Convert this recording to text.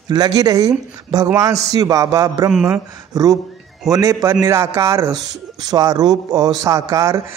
लगी रही। भगवान शिव बाबा ब्रह्म रूप होने पर निराकार स्वरूप और साकार।